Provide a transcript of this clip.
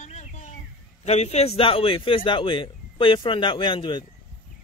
Gabby, face that way, face that way. Put your front that way and do it.